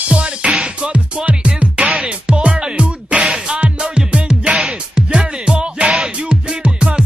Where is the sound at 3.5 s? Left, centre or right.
Right.